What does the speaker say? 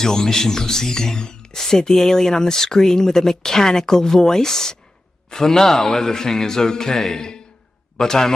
Your mission proceeding? Said the alien on the screen with a mechanical voice. For now, everything is okay. But I'm